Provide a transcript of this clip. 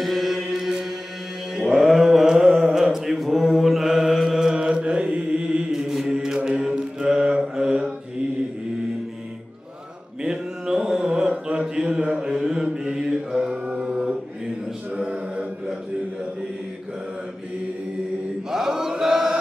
وواقفون لديه عند حدهم من نقطة العلم أو من سبلة الحكم.